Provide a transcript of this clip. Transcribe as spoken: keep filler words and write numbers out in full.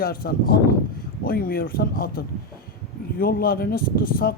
Uyarsan alın, uymuyorsan atın. Yollarınız kısa.